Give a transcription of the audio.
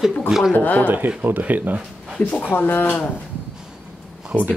We put collar. Hold the head, hold the head now. We put collar. Hold the